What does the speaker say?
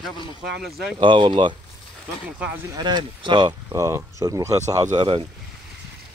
شايف الملوخية عامله إزاي؟ آه والله. شوية ملوخية عايزين ارانب، صح؟ آه شوية ملوخية صح، عاوز ارانب.